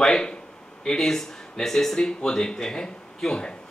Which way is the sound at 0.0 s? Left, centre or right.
Centre.